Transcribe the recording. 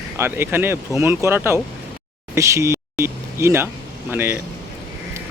আর এখানে ভ্রমণ করাটাও বেশি না, মানে।